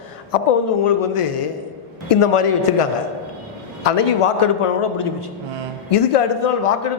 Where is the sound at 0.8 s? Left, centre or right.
Left.